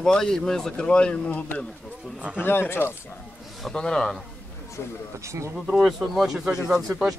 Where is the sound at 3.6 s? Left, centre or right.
Centre.